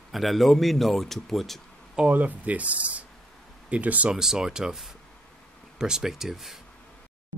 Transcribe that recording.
And allow me now to put all of this into some sort of perspective.